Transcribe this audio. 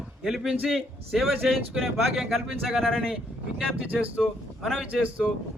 గెలిపించి సేవ చేయించుకునే భాగ్యం కల్పించగలరని విజ్ఞప్తి చేస్తూ, మనవి చేస్తూ.